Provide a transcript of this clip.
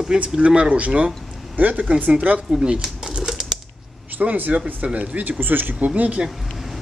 В принципе, для мороженого. Это концентрат клубники. Что он из себя представляет? Видите, кусочки клубники.